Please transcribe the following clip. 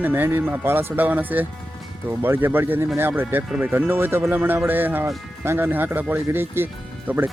માંડવીમાં પાળા ચડાવવાના છે. તો બળજે બળજે નહીં મને આપણે ટ્રેક્ટર ભાઈ ઘરનું હોય તો ભલે મને આપણે હા ટાંગાને હાંકડા પોળી કરી શકીએ. તો આપણે.